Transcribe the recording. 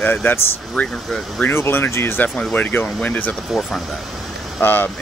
Renewable energy is definitely the way to go, and wind is at the forefront of that.